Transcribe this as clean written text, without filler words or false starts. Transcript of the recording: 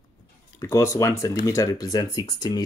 Because 1 centimeter represents 60 meters.